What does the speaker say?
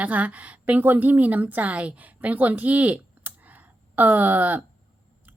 นะคะ เป็นคนที่มีน้ำใจ เป็นคนที่